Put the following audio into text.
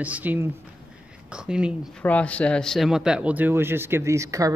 Steam cleaning process, and what that will do is just give these